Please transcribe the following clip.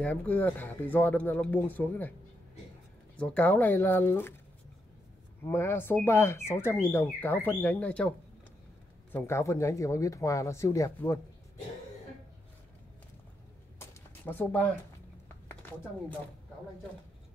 Em cứ thả tự do đâm ra nó buông xuống cái này. Giò cáo này là mã số 3, 600.000 đồng, cáo phân nhánh Lai Châu. Dòng cáo phân nhánh thì mới biết hoa nó siêu đẹp luôn. Mã số 3, 600.000 đồng, cáo Lai Châu.